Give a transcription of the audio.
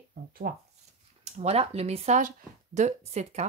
en toi. Voilà le message de cette carte.